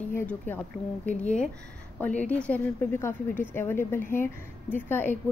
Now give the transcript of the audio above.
है जो कि आप लोगों के लिए ऑलरेडी चैनल पर भी काफ़ी वीडियोस अवेलेबल हैं, जिसका एक।